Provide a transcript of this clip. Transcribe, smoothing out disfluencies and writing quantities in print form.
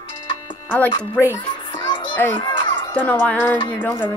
I like the rake. Hey, don't know why I'm here, don't give a